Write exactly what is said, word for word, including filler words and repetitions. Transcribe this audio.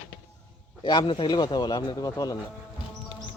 এ, আপনি থাকলে কথা বলে, আপনি তো কথা বলেন না।